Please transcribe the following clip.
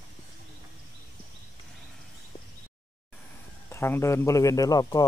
ทางเดินบริเวณโดยรอบก็